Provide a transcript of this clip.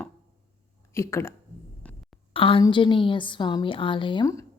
ఇక్కడ ఆంజనేయ స్వామి ఆలయం.